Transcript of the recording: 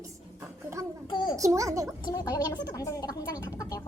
아, 그렇게 하는구나. 그 기모야 근데 이거? 기모일걸요? 왜냐면 후드 만드는 데가 공장이 다 똑같대요.